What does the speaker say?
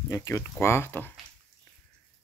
E aqui outro quarto, ó.